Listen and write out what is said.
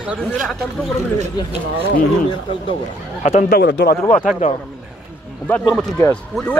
حتى ندور حتى ندور الدور على droite هكذا ومن بعد برمة الغاز.